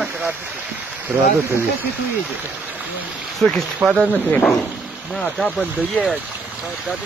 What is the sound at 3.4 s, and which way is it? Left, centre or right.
Speech, centre.